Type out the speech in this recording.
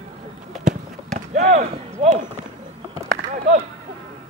Yeah! Wow! Tốt.